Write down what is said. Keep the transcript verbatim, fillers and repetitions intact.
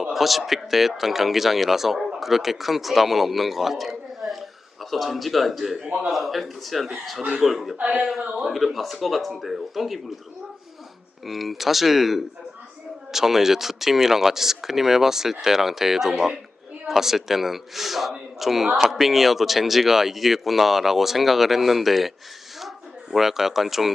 퍼시픽 때 했던 경기장이라서 그렇게 큰 부담은 없는 것 같아요. 앞서 젠지가 이제 헤레틱스한테 전 걸 이제 경기를 봤을 것 같은데 어떤 기분이 들었나요? 음, 사실 저는 이제 두 팀이랑 같이 스크림 해봤을 때랑 대회도 막 봤을 때는 좀 박빙이어도 젠지가 이기겠구나라고 생각을 했는데 뭐랄까 약간 좀.